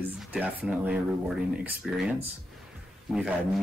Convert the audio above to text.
Is definitely a rewarding experience. We've had